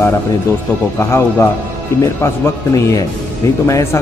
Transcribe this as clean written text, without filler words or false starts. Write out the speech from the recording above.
बार अपने दोस्तों को कहा होगा कि मेरे पास वक्त नहीं है, नहीं तो मैं ऐसा।